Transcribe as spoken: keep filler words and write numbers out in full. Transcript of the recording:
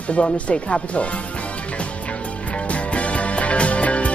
The Borno State capital.